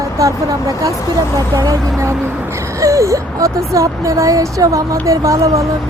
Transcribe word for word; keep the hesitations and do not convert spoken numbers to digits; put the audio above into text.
তারপর আমরা কাজ করে আমরা টাকা কিনে আনি। অথচ আপনারা এসব আমাদের ভালো ভালো।